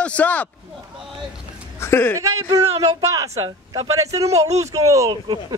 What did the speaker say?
O sapo. Chega aí, Brunão, meu passa. Tá parecendo um molusco, louco.